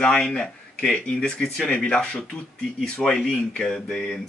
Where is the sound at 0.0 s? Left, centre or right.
Centre.